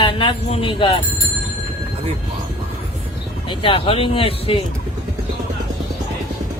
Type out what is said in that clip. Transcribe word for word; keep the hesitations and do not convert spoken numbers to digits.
নাগমণি গাছ। আরে বাবা! এটা হরিণের সিং।